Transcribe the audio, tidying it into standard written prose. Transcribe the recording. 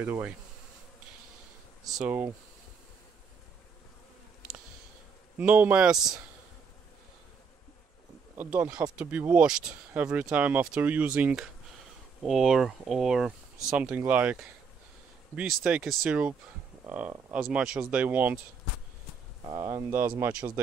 The way. So no mess, don't have to be washed every time after using or something like. Bees take a syrup as much as they want and as much as they